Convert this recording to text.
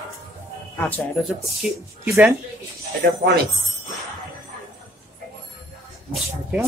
আচ্ছা, এটা হচ্ছে কি ব্র্যান্ড? এটা ফনিক্স। আচ্ছা, ওকে।